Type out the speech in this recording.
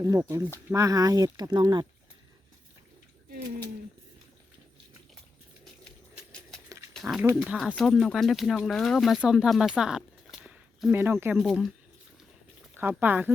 หมกมาหาเห็ดกับน้องนัด ถารุ่นถาส้มน้องกันเด้อพี่น้องเด้อมาส้มธรรมศาสตร์ แม่น้องแก้มบุ๋ม เขาป่าคือ